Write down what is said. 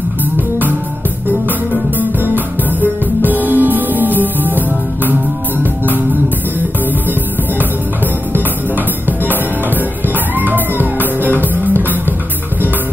(no speech)